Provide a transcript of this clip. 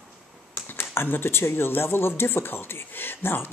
I'm going to tell you the level of difficulty. Now,